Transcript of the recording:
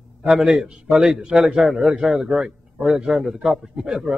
Hymenaeus, Philetus, Alexander, Alexander the Great, or Alexander the Coppersmith,